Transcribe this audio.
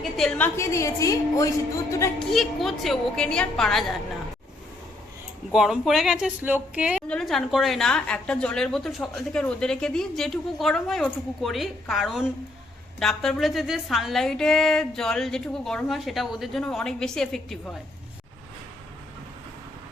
তেল মাখিয়ে দিয়েছি। ওই তুত্তুটা কি করছে, ওকে নিয়ে আর পারা যায় না। গরম পড়ে গেছে, শ্লোককে জলে চান করে না, একটা জলের বোতল সকাল থেকে রোদে রেখে দিই, যেটুকু গরম হয় ওটুকু করি, কারণ ডাক্তার বলেছে যে সানলাইটে জল যেটুকু গরম হয় সেটা ওদের জন্য অনেক বেশি এফেক্টিভ হয়।